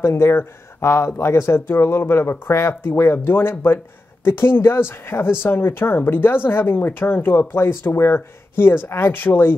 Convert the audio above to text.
There. Like I said, through a little bit of a crafty way of doing it, but the king does have his son return, but he doesn't have him return to a place to where he is actually